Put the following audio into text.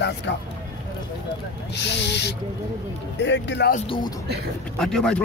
गिलास का एक गिलास दूध। हटियो भाई।